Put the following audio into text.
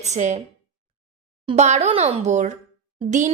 12 নম্বর।